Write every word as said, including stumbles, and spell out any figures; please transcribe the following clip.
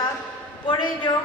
Por ello,